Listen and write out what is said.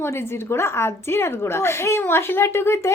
মরিচের গুঁড়া আর জিরার গুঁড়া। তো এই মশলাটুকুতে।